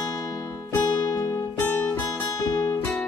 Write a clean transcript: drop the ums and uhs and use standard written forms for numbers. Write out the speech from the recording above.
(no speech)